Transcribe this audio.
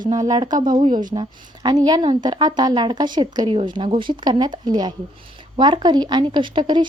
लाडका भाऊ योजना आणि यानंतर आता लाडका शेतकरी योजना घोषित करण्यात आली आहे. वारकरी आणि कष्टकरी.